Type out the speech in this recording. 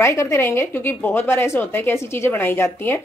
Try करते रहेंगे, क्योंकि बहुत बार ऐसे होता है कि ऐसी चीजें बनाई जाती हैं।